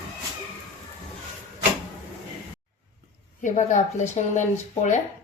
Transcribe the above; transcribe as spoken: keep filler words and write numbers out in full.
हे बघा, आपल्या शेंगदाण्याच्या पोळ्या.